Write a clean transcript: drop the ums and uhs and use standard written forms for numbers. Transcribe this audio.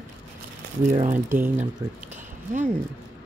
We are on day number 10.